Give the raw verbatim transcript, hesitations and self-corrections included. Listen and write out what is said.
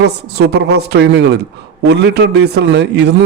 Superfast ട്രെയിനുകളിൽ ഒരു litre ഡീസലിന് ഇരുന്നൂറ്റി.